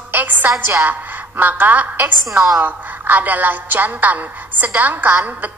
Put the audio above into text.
X saja, maka X0 adalah jantan, sedangkan